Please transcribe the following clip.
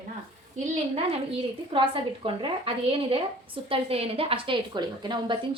ಇಲ್ಲಿಂದ ನಾವು ಈ ರೀತಿ ಕ್ರಾಸಾಗಿ ಇಟ್ಕೊಂಡ್ರೆ ಅದು ಏನಿದೆ, ಸುತ್ತಳತೆ ಏನಿದೆ ಅಷ್ಟೇ ಇಟ್ಕೊಳ್ಳಿ, ಓಕೆನಾ? 9 ಇಂಚ್.